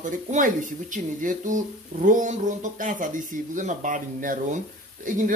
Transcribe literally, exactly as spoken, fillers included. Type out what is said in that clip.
করে কমাই লিছি, বুঝছি নি? যেহেতু রোন রোন তো কাঁচা দিছি, বুঝেন না, বাড়ি না রোন, তো এখানে।